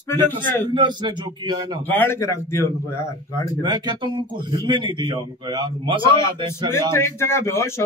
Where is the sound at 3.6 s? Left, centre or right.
Centre.